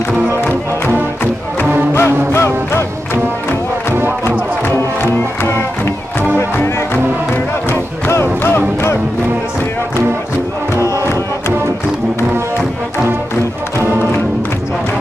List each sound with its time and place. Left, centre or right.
0.4 s music: left
2.0 s music: left
5.0 s music: left
8.1 s music: left
10.8 s music: left